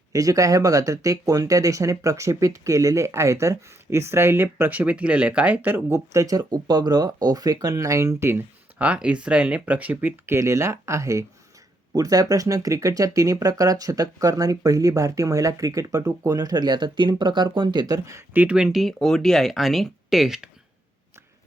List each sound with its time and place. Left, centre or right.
0.1 s speech: right
6.1 s speech: right
8.8 s speech: centre; by 18.1 s right
18.3 s speech: centre
18.7 s speech: centre